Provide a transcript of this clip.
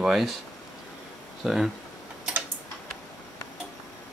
Anyways, so.